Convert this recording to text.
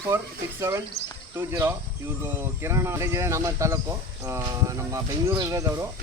46720. ಇವ್ರದ್ದು ಕಿರಾಣ ಜಿಲ್ಲೆ, ನಮ್ಮ ತಾಲೂಕು, ನಮ್ಮ ಬೆಂಗಳೂರು ಇರೋದವರು.